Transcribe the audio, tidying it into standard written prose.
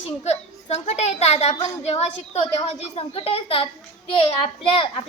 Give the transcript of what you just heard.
संकट येतात, आपण जेव्हा शिकतो तेव्हा जी संकट येतात ते आपल्या.